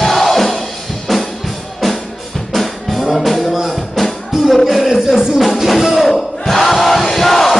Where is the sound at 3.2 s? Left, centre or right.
Centre.